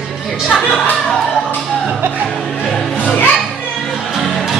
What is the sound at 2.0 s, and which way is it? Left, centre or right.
Music, right.